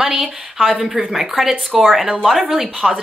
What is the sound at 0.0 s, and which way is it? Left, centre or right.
A woman's voice, centre.